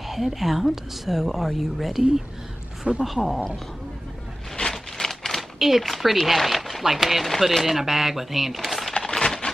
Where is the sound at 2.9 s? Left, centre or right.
Right.